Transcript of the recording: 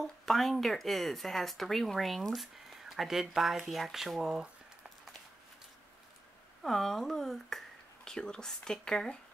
Binder is. It has 3 rings. I did buy the actual, oh look, cute little sticker.